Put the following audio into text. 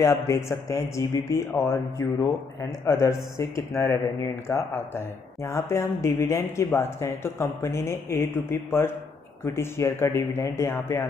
आप देख सकते हैं GBP और euro and others से कितना रेवेन्यू इनका आता है। यहाँ पे हम डिविडेंड की बात करें तो कंपनी ने 8 रुपी पर इक्विटी शेयर का डिविडेंड यहाँ पे।